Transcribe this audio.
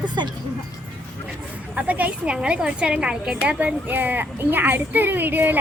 അപ്പോൾ ഗൈസ്, ഞങ്ങൾ കുറച്ച് നേരം കളിക്കട്ടെ. അപ്പം ഇനി അടുത്തൊരു വീഡിയോയിൽ.